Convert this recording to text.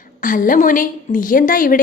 അല്ല മോനെ, നീ എന്താ ഇവിടെ?